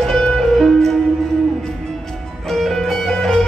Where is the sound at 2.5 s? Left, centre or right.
Centre.